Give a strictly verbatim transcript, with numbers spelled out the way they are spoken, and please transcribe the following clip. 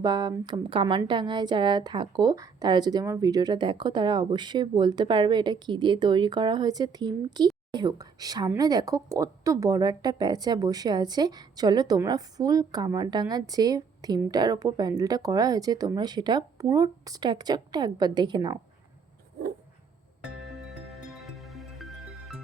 বা কামানটাঙ্গায় যারা থাকো, তারা যদি আমার ভিডিওটা দেখো, তারা অবশ্যই বলতে পারবে এটা কী দিয়ে তৈরি করা হয়েছে, থিম কী। যাই হোক, সামনে দেখো কত বড় একটা প্যাঁচা বসে আছে। চলো তোমরা ফুল কামানটাঙ্গার যে থিমটার ওপর প্যান্ডেলটা করা হয়েছে, তোমরা সেটা পুরো স্ট্রাকচারটা একবার দেখে নাও।